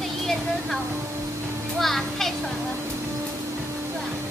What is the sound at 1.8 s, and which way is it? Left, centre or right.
Speech, centre.